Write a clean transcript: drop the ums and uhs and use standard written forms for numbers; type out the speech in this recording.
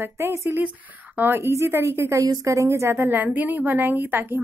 सकते हैं, इसीलिए इजी तरीके का यूज़ करेंगे, ज़्यादा लेंदी नहीं बनाएंगे ताकि।